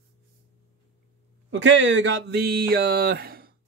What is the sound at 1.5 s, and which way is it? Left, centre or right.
Speech, right.